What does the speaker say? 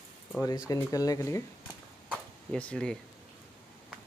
और इसके निकलने के लिए ये सीढ़ी।